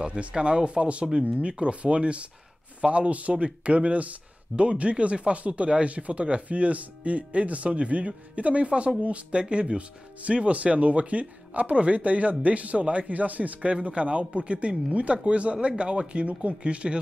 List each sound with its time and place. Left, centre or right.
0.0 s speech: right